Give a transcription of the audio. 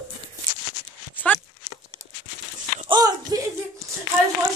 Und wie